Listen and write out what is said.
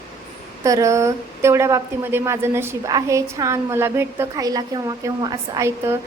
तर तेवढ्या बाबतीमध्ये माझं नशीब आहे छान, मला भेटतं खायला केव्हा केव्हा असं आयतं.